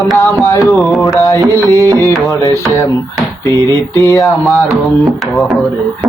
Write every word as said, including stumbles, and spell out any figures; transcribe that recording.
আমায় উড়াইলি ওরে শ্যাম, প্রীতি আমার অন্তরে।